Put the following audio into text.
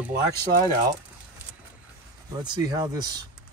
The black side out. Let's see how this